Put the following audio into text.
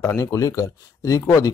हटाने को लेकर रीको।